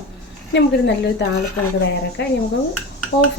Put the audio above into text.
ഇനി നമുക്കൊരു നല്ലൊരു താളിപ്പ് നമുക്ക് തയ്യാറാക്കാം. ഇനി നമുക്ക് ഓഫ്.